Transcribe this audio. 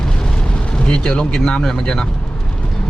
เมื่อกี้เจอลงกินน้ำเลยเมื่อกี้นะ